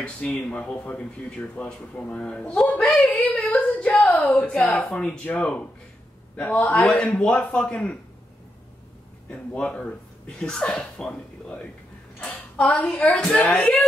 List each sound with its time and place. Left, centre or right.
0.0 s speech: centre
9.3 s speech: centre